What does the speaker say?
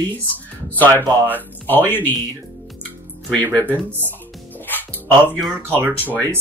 So I bought all you need, 3 ribbons of your color choice.